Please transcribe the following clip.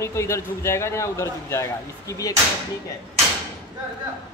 नहीं तो इधर झुक जाएगा या उधर झुक जाएगा। इसकी भी एक टेक्निक है।